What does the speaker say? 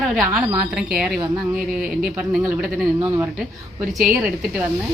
ഒരാൾ മാത്രം കയറി വന്ന് അങ്ങേര് എന്റെ പറഞ്ഞ് നിങ്ങൾ ഇവിടെ തന്നെ നിന്നോന്ന് പറഞ്ഞിട്ട് ഒരു ചെയർ എടുത്തിട്ട് വന്ന്.